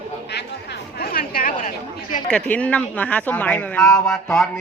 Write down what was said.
กฐินนำมหาสมหมายมาแม่น ข่าวว่าตอนนี้